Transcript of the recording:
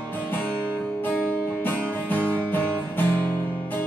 (no speech)